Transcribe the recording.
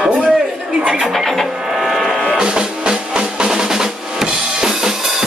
Hoi.